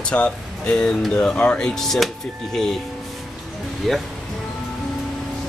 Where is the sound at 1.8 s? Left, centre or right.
Centre.